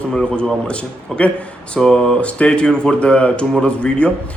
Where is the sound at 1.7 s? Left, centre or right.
Centre.